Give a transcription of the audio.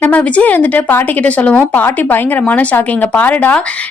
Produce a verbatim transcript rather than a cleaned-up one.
நம்ம விஜய் இருந்துட்டு பாட்டி கிட்ட சொல்லுவோம். பாட்டி பயங்கரமான ஷாக். இங்க பாருடா.